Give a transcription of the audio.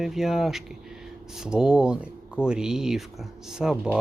Дерев'яшки, слоник, корівка, собака.